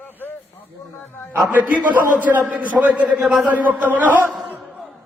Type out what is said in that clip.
আপনি কি কথা বলছেন? আপনি কি সবাইকে দেখলে বাজারি বক্তা মনে হয়?